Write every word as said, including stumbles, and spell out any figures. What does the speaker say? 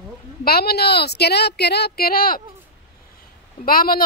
Vámonos. Get up, get up, get up. Vámonos.